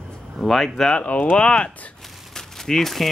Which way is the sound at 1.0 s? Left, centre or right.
Left.